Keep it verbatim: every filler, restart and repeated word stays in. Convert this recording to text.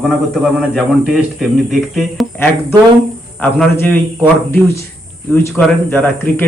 কল্পনা করতে পারবেন না, যেমন টেস্ট তেমনি দেখতে। একদম আপনারা যে ওই কর্ক ডিউজ ইউজ করেন যারা ক্রিকেট।